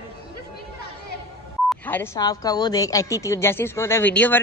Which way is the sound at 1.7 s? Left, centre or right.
Centre.